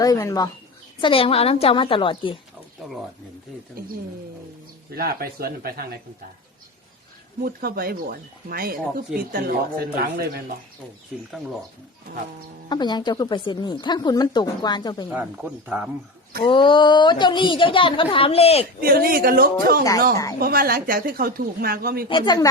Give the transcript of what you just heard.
ยแม่นบ่แสดงว่าเอาน้ำเจ้ามาตลอดติ เอาตลอดเนี่ยที่ตั้ง เวลาไปสวนไปทางไหนคุณตา มุดเข้าไปบ่อนไม้อันนั้นคือปิดตลอด เส้นหลังเลยแม่นบ่ โอ้สิ่งตั้งหลอก ครับ เอาไปหยังเจ้าคือไปเส้นนี้ทางคุณมันตรงกว่าเจ้าไปหยัง อ่านคนถาม โอ้เจ้าลี่เจ้าย่านเขาถามเลข เดี๋ยวนี้ก็ลบช่องเนาะ ตาย เพราะว่าหลังจากที่เขาถูกมาก็มีคน เฮ็ดจัง